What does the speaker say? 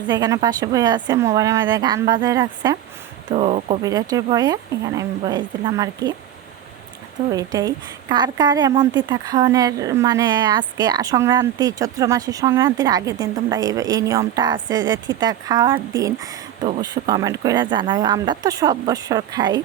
যেখানে পাশে বয়ে আছে মোবাইলের মধ্যে গান বাজায় রাখছে, তো কপিরাইটের ভয়ে এখানে আমি বয়েস দিলাম আর কি। তো এটাই, কার কার এমন তিতা খাওয়ানোর মানে আজকে সংক্রান্তি, চৈত্র মাসের সংক্রান্তির আগের দিন তোমরা এই নিয়মটা আছে যে তিতা খাওয়ার দিন, তো অবশ্যই কমেন্ট করে জানাও। আমরা তো সব বছর খাই।